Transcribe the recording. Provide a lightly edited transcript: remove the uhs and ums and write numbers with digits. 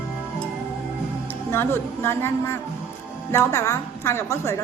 เนื้อหลุดเนื้อแน่นมาก แล้วแบบว่าทานกับข้าวสวย.